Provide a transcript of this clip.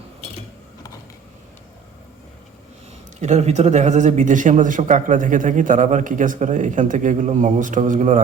এটার ভিতরে দেখা যায় যে বিদেশি আমরা যেসব কাঁকড়া দেখে থাকি তারা আবার কী কাজ করে, এখান থেকে এগুলো মগজ টগজগুলো।